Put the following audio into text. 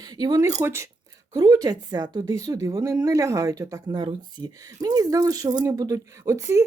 І вони хоч крутяться туди-сюди, вони не лягають отак на руці. Мені здалося, що вони будуть оці.